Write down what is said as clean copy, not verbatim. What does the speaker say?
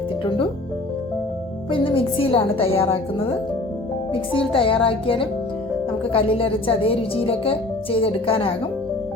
എടുത്തിട്ടുണ്ട്. അപ്പോൾ ഇന്ന് മിക്സിയിലാണ് തയ്യാറാക്കുന്നത്. മിക്സിയിൽ തയ്യാറാക്കിയാലും നമുക്ക് കല്ലിലരച്ച അതേ രുചിയിലൊക്കെ ചെയ്തെടുക്കാനാകും.